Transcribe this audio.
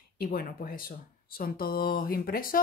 Y bueno, pues eso, son todos impresos.